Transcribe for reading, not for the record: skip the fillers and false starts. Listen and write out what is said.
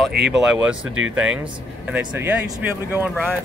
Able I was to do things. And they said, yeah, you should be able to go on rides.